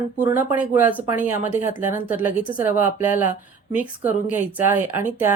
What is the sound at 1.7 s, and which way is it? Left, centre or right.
Speech, left.